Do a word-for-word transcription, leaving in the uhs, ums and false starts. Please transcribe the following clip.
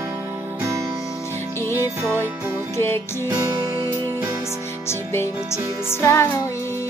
E foi porque quis, te dei motivos pra não ir.